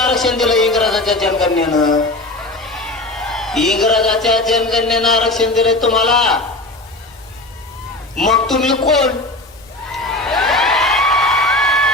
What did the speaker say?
आरक्षण दिलं इंग्रजाच्या जनगणनेनं? इंग्रजाच्या जनगणनेनं आरक्षण दिलं तुम्हाला, मग तुम्ही कोण?